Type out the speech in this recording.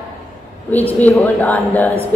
Which we hold on the.